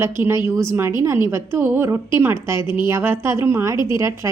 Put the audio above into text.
ಅವಲಕ್ಕಿನ use ಮಾಡಿ ನಾನಿವತ್ತು ರೊಟ್ಟಿ ಮಾಡ್ತಾಯಿದ್ದೀನಿ. ಯಾವತ್ತಾದರೂ ಮಾಡಿದ್ದೀರಾ? ಟ್ರೈ.